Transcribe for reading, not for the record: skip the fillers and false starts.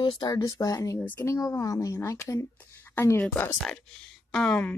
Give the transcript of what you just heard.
Started to sweat and it was getting overwhelming and I needed to go outside.